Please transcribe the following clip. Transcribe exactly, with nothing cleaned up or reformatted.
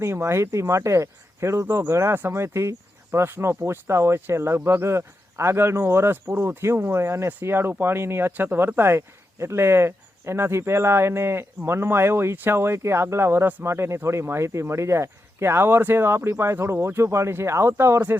માહિતી માટે ખેડૂતો ઘણા સમયથી પ્રશ્નો પૂછતા હોય છે. લગભગ આગળનું વર્ષ પૂરું થયું હોય અને શિયાળુ પાણીની અછત વર્તાય એટલે એનાથી પહેલાં એને મનમાં એવો ઈચ્છા હોય કે આગલા વર્ષ માટેની થોડી માહિતી મળી જાય કે આ વર્ષે તો આપણી પાસે થોડું ઓછું પાણી છે, આવતા વર્ષે.